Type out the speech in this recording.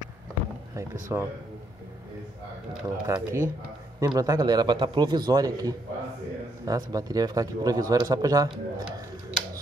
Aí, pessoal, vou colocar aqui. Lembrando, tá, galera? Vai estar provisória aqui. Tá? Essa bateria vai ficar aqui provisória só pra já.